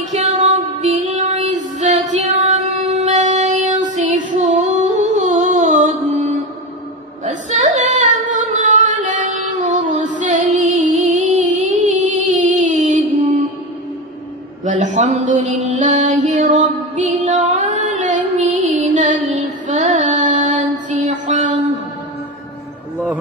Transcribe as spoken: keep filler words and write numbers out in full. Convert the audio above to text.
رب العزة عما يصفون وسلام على المرسلين والحمد لله رب العالمين. الفاتحة.